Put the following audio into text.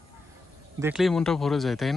দেখলেই মনটা ভরে যায়, তাই না?